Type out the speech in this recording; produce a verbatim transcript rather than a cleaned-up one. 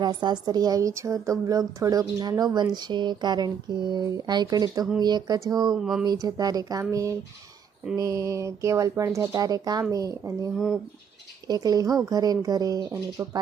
સાસરી આવી છું તો બ્લોગ થોડોક નાનો બનશે, કારણ કે આ કણે તો હું એક જ હોઉં, મમ્મી જતા રે કામે અને કેવલ પણ જતા રે કામે, અને હું એકલી હોઉં ઘરે ને ઘરે, અને પપ્પા.